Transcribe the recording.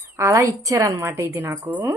అలా ఇచ్చారనమాట ఇది నాకు.